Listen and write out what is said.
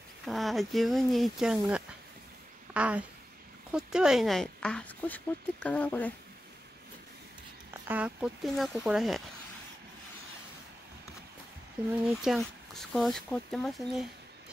あー、ジムニーちゃんが。あー、凝ってはいない。あー、少し凝ってっかな、これ。あー、凝ってんな、ここらへん。ジムニーちゃん、少し凝ってますね。